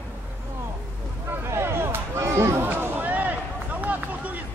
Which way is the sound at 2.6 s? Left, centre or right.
Right.